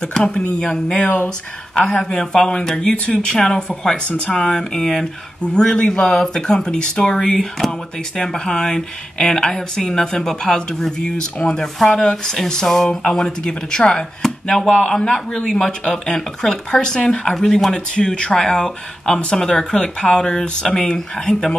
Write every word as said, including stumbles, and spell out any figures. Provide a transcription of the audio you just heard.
The company Youngnails. I have been following their YouTube channel for quite some time and really love the company story, um, what they stand behind, and I have seen nothing but positive reviews on their products, and so I wanted to give it a try. Now, while I'm not really much of an acrylic person, I really wanted to try out um, some of their acrylic powders. I mean, I think the most